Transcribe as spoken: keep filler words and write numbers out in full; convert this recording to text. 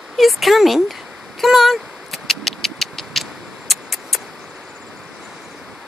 He's coming. Come on.